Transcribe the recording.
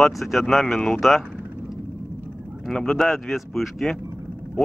21 минута. Наблюдаю две вспышки.